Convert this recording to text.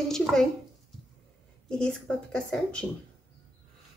A gente vem e risca pra ficar certinho.